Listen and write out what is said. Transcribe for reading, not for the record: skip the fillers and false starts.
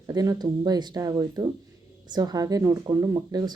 ಅದೇನೋ ತುಂಬ ಇಷ್ಟ ಆಗೋಯಿತು. ಸೊ ಹಾಗೆ ನೋಡಿಕೊಂಡು ಮಕ್ಕಳಿಗೂ.